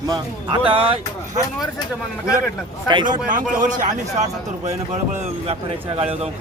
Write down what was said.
मग आता 2 वर्षाच्या मानानं काय भेटलं? उलट मागच्या वर्षी आम्ही 60-70 रुपयानं बळबळ व्यापाऱ्याच्या गाड्यावर जाऊन.